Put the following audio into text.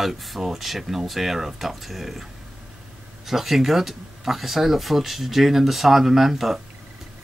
Hope for Chibnall's era of Doctor Who. It's looking good. Like I say, look forward to Judoon and the Cybermen, but